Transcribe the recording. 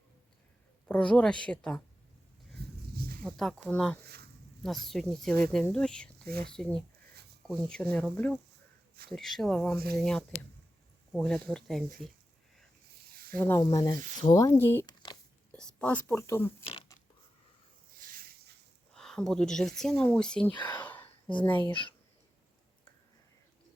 Прожора щита. Отак вона. У нас сьогодні цілий день дощ, то я сьогодні таку нічого не роблю, то вирішила вам зняти огляд гортензії. Вона у мене з Голландії, з паспортом. Будуть живці на осінь з неї ж.